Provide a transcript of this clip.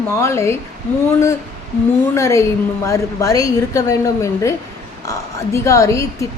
மாலை 3, 3:30 வரை இருக்க வேண்டும் என்று அதிகாரி.